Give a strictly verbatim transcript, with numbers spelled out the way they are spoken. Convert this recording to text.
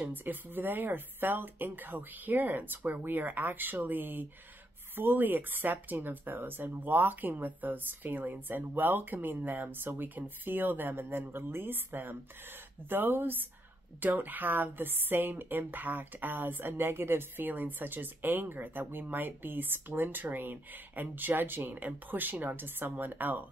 If they are felt in coherence, where we are actually fully accepting of those and walking with those feelings and welcoming them so we can feel them and then release them, those don't have the same impact as a negative feeling such as anger that we might be splintering and judging and pushing onto someone else.